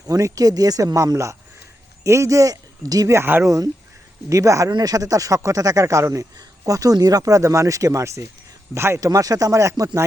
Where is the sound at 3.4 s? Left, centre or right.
Right.